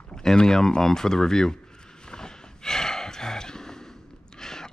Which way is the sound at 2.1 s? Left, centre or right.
Left.